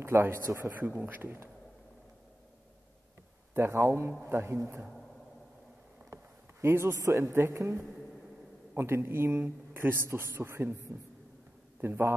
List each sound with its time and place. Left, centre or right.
0.0 s a man's voice: right
0.7 s speech: right
3.5 s a man's voice: right
6.6 s a man's voice: right
11.8 s a man's voice: right